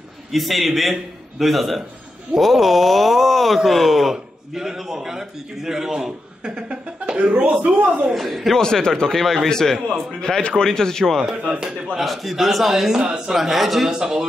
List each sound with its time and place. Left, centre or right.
0.3 s a man's voice: centre
6.4 s speech: right
7.6 s speech: right
8.1 s speech: centre
8.5 s speech: centre
9.0 s speech: centre
11.2 s speech: right
12.0 s speech: centre
13.8 s a man's voice: centre